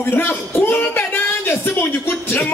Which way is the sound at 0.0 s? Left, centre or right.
Left.